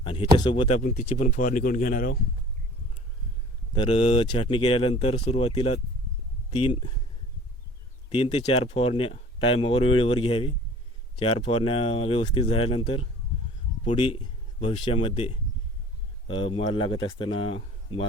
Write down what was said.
आणि ह्याच्यासोबत आपण तिची पण फवारणी करून घेणार आहोत. तर छाटणी केल्यानंतर सुरुवातीला 3 ते 4 फवारण्या टायमावर वेळेवर घ्यावी. 4 फवारण्या व्यवस्थित झाल्यानंतर पुढे भविष्यामध्ये माल लागत असताना माल.